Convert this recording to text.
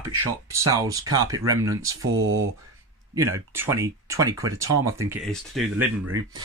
Shop sells carpet remnants for, you know, 20 quid a time, I think it is, to do the living room.